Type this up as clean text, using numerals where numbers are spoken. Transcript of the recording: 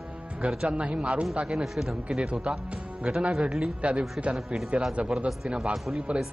घरच्यांनाही मारून टाकेन अशी धमकी देत होता. घटना घडली त्या दिवशी त्यानं पीडितेला जबरदस्तीनं वाघोली परिसरात.